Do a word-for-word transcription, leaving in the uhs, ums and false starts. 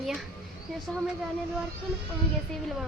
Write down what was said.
Jos Omega en Eduard Omega.